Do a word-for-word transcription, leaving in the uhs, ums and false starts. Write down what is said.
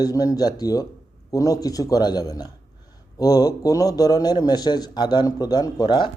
জাতীয় কোনো কিছু করা যাবে না ও কোনো ধরনের মেসেজ আদান প্রদান করা।